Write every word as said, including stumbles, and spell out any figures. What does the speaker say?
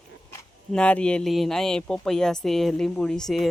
નારિયેલી ને અહીંયા પોપૈયા છે, લીંબુડી છે.